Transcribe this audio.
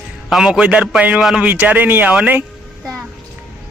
આમાં કોઈ દર પૈણવાનું વિચારે નહીં આવે નહીં.